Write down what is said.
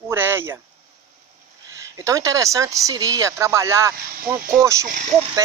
ureia. Então, interessante seria trabalhar com o cocho coberto.